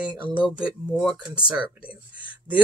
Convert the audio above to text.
A little bit more conservative.